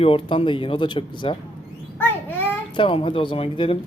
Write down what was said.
Yoğurttan da yiyin. O da çok güzel. Hayır. Tamam, hadi o zaman gidelim.